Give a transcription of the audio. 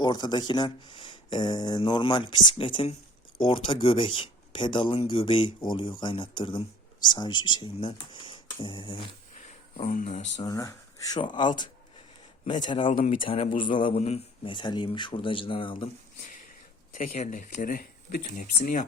Ortadakiler normal bisikletin orta göbek, pedalın göbeği oluyor, kaynattırdım sadece şeyinden. Ondan sonra şu alt metal aldım bir tane, buzdolabının metaliymiş, hurdacıdan aldım. Tekerlekleri bütün hepsini yaptım.